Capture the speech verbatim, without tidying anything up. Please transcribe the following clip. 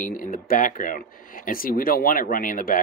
In the background. And see, we don't want it running in the background.